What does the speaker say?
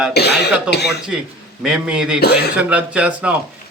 నాయకత్వం వచ్చి మేము ఇది పెన్షన్ రద్దు చేస్తున్నాం.